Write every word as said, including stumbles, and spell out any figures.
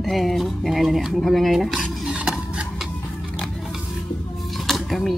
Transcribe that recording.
แทนยังไงล่ะเนี่ยมันทำยังไงนะ ก็มี